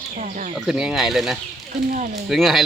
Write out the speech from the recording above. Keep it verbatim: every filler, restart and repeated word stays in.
ค่ะ ก็ขึ้นง่ายๆเลยนะ ขึ้นง่ายเลย ขึ้นง่าย